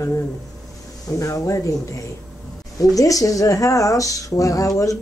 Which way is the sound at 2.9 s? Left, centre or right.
Left.